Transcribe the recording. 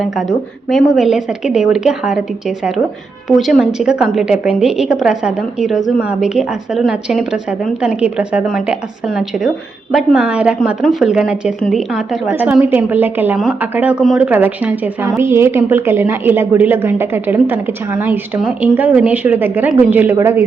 కాదు. మేము వెళ్ళేసరికి దేవుడికి హారతి ఇచ్చేశారు. పూజ మంచిగా కంప్లీట్ అయిపోయింది. ఇక ప్రసాదం ఈరోజు మా అభికి అస్సలు నచ్చని ప్రసాదం. తనకి ఈ ప్రసాదం అంటే అస్సలు నచ్చదు. బట్ మా ఆయరాకు మాత్రం ఫుల్గా నచ్చేసింది. ఆ తర్వాత స్వామి టెంపుల్లోకి వెళ్ళాము. అక్కడ ఒక 3 ప్రదక్షిణలు చేసాము. ఏ టెంపుల్కి వెళ్ళినా ఇలా గుడిలో గంట కట్టడం తనకి చాలా ఇష్టము. ఇంకా గణేశుడి దగ్గర గుంజీలు కూడా.